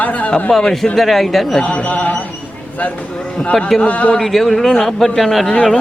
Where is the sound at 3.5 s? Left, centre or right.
Centre.